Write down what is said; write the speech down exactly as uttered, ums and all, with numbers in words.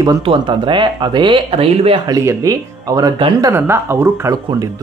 ಬಂತು ಅಂತಂದ್ರೆ ಅದೇ ರೈಲ್ವೆ ಹಳಿಯಲ್ಲಿ ಅವರ ಗಂಡನನ್ನ ಅವರು ಕಳ್ಕೊಂಡಿದ್ದು.